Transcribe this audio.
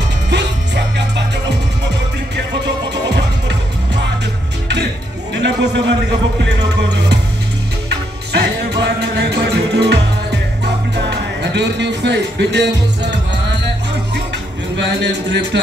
Nena bosa maniga fo pleno kono. Adur ñu fay bindee mu samaale. Ñun bàyyi leen trip.